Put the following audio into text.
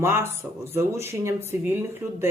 Масово, з залученням цивільних людей.